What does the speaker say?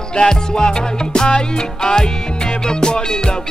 That's why I never fall in love.